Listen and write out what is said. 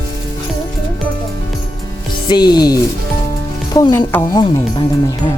สี่ พวกนั้นเอาห้องไหนบ้างทำไมห้าม